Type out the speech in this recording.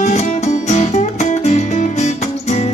(no speech)